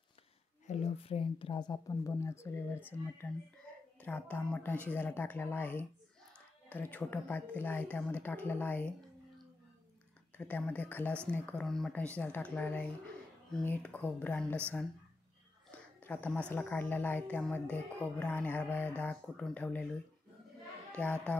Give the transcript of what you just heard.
Hello friend, तर आज आपण बनवूया चुलीवरचं मटण. तर आता मटण शिजायला टाकलेलं आहे. तर छोटं पातेलं आहे, त्यामध्ये टाकलेलं आहे. तर त्यामध्ये खलासणी करून मटण शिजायला टाकलेलं आहे. मीठ, खोबरं आणि लसूण. तर आता मसाला काढलेला आहे, त्यामध्ये खोबरं आणि हरभरा डाळ कुटून ठेवलेली ते आता.